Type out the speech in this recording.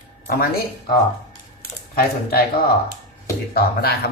ประมาณนี้ก็ ใครสนใจก็ติดต่อมาได้ครับ